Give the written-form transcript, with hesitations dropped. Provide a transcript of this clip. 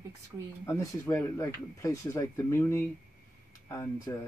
Big screen. And this is where, like, places like the Muny and